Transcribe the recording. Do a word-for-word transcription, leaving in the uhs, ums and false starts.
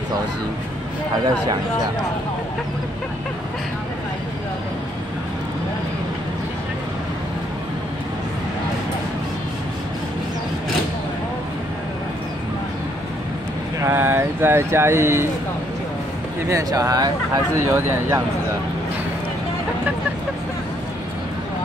熟悉，还在想一下。还在嘉义骗骗小孩，还是有点样子的。